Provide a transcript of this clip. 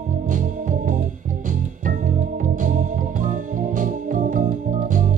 (no speech)